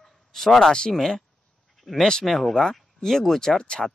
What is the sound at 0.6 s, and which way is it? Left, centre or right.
Speech, left.